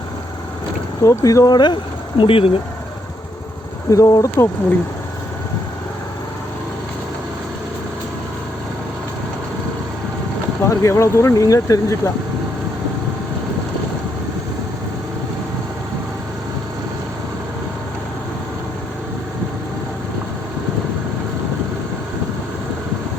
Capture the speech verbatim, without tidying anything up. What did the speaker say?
தோப்பு இதோட முடியுதுங்க. இதோட தோப்பு முடியுது. பாருங்க எவ்வளோ தூரம் நீங்களே தெரிஞ்சுக்கலாம்.